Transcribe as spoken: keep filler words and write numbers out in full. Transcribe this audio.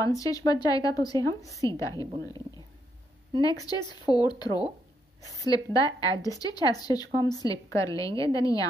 One stitch बच जाएगा तो उसे हम सीधा ही बुन लेंगे। Next is fourth row, slip the edge stitch, edge stitch को हम स्लिप कर लेंगे। Then.